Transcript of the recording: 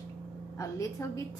A little bit.